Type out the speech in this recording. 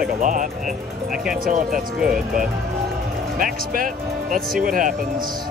Like a lot. I can't tell if that's good, but max bet. Let's see what happens.